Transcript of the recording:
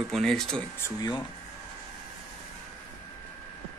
Voy a poner esto, subió.